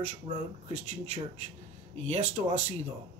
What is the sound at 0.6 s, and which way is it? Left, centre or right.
Speech, right.